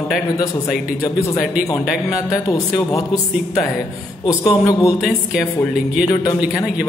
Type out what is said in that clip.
Contact with the society, जब भी society contact में आता है तो उससे वो बहुत कुछ सीखता है, उसको हम लोग बोलते हैं स्कैफोल्डिंग। ये जो टर्म लिखा है ना, ये